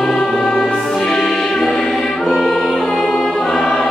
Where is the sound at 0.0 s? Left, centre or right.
Centre.